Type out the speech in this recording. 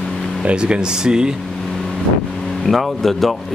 As you can see, now the dog